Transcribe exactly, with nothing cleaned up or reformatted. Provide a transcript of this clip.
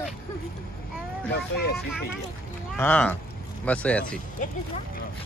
બસો એસી થઈ ગયા. હા, બસો એસી.